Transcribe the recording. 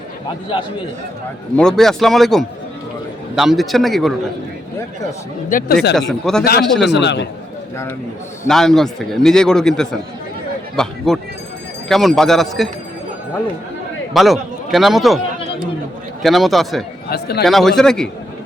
মুরব্বী, আসসালামু আলাইকুম। দাম দিচ্ছেন নাকি গরুটা? দেখতেছেন। কোথা থেকে আসছিলেন মুরব্বী? নারায়ণগঞ্জ থেকে। নিজেই গরু কিনতেছেন? বাহ, গুড। কেমন বাজার আজকে? ভালো। ভালো। কেনার মতো? কেনার মতো আছে? আজকে না। কেনা হয়েছে নাকি?